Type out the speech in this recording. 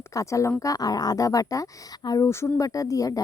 কাঁচা লঙ্কা আর আদা বাটা আর রসুন বাটা দিয়ে।